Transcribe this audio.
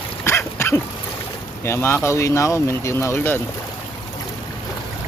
Kaya makakauwi na ako, minti na ulan.